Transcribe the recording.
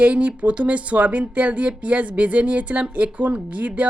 এই নিয়ে প্রথমে সয়াবিন তেল দিয়ে পেঁয়াজ ভেজে নিয়েছিলাম, এখন ঘি দেওয়া।